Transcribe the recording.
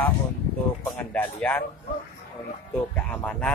Untuk pengendalian, untuk keamanan.